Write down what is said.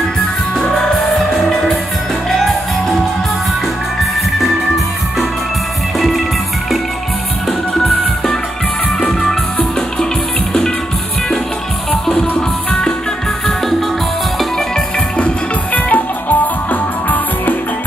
(no speech)